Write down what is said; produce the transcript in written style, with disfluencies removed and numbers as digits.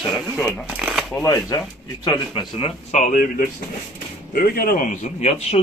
Açarak şöyle kolayca iptal etmesini sağlayabilirsiniz. Bebek arabamızın yatış